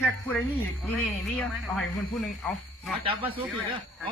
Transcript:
ช็คผู้ใดมีอีก นี่นี่มีอยู่ เอาให้คนผู้หนึ่งเอา มาจับมาสู้ปีเด้อ